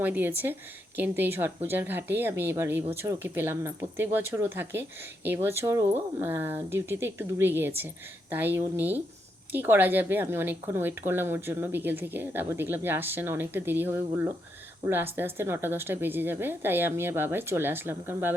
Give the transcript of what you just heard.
দিয়েছে, কিন্তু এই ছট পূজার ঘাটেই আমি এবার এই বছর ওকে পেলাম না। প্রত্যেক বছর ও থাকে, এবছর ও ডিউটিতে একটু দূরে গিয়েছে, তাই ও নেই। কি করা যাবে, আমি অনেকক্ষণ ওয়েট করলাম ওর জন্য বিকেল থেকে। তারপর দেখলাম যে আসছে না, অনেকটা দেরি হবে বললো, আস্তে আস্তে 9টা 10টা বেজে যাবে, তাই আমি আর বাবাই চলে আসলাম, কারণ বাবা।